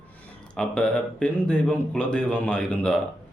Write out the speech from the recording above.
அப்போ பெண் தெய்வம் குலதெய்வமாக இருந்தால்